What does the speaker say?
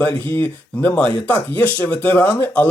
Бельгії немає. Так, є ще ветерани, але.